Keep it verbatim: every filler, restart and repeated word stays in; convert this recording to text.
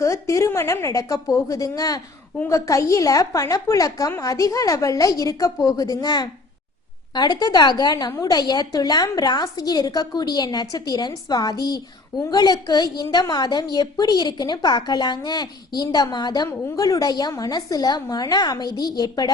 திருமணம் நடக்க போகுதுங்க. உங்க கையில பணப்புழக்கம் அதிக லெவல்ல இருக்க போகுதுங்க. அடுத்ததாக நம்முடைய துலாம் ராசியில் இருக்கக்கூடிய நட்சத்திரம் சுவாதி. உங்களுக்கு இந்த மாதம் எப்படி இருக்குன்னு பார்க்கலாங்க. இந்த மாதம் உங்களுடைய மனசுல மன அமைதி ஏற்பட.